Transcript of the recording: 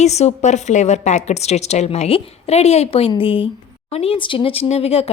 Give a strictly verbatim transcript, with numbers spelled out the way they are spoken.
ఈ super flavour packet street style Maggi ready అయిపోయింది. Onions చిన్న చిన్నవిగా.